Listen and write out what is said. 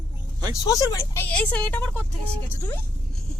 শ্বশুর বাড়ি। এই এটা আবার কোত্থেকে শিখেছো তুমি?